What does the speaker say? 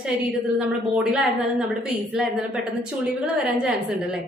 ശരീരത്തിൽ, നമ്മുടെ ബോഡിയിലായിരുന്നാലും നമ്മുടെ ഫേസിലായിരുന്നാലും പെട്ടെന്ന് ചുളിവുകൾ വരാൻ ചാൻസ് ഉണ്ടല്ലേ.